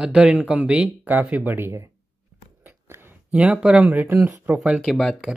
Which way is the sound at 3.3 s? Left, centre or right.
Centre.